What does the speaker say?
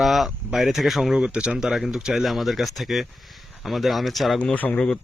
বাইরে থেকে সংগ্রহ করতে চান তারা কিন্তু চাইলে আমাদের কাছ থেকে আমাদের আমের চারাগুলো সংগ্রহ করতে।